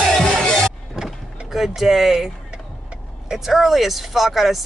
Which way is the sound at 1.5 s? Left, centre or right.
Centre.